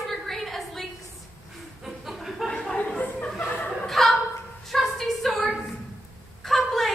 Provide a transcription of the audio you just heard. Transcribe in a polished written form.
Were green as leeks. Come, trusty swords, come.